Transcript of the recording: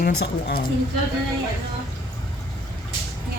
Ingon sa kuang. Include na yan, no?